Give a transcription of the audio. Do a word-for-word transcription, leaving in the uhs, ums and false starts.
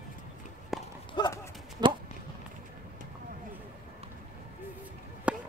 No.